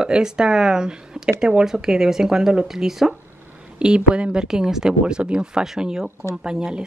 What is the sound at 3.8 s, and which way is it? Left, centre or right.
Speech, centre.